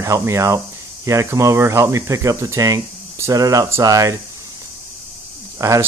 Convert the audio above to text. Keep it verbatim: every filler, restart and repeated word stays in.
Help me out. He had to come over, help me pick up the tank, set it outside. I had to